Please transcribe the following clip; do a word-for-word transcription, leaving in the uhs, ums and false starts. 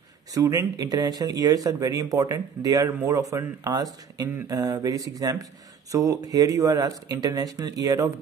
Student, international years are very important. They are more often asked in uh, various exams. So here you are asked international year of